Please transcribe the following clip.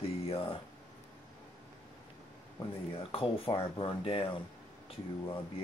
When the coal fire burned down, to be